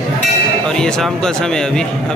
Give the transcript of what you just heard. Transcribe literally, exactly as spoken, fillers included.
और ये शाम का समय अभी।